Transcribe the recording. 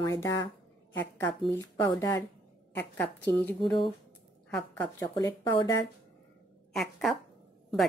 ময়দা, 1 cup milk powder, 1 cup চিনির গুঁড়ো, half cup chocolate powder, 1 cup.